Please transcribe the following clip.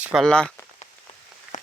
পাল্লা।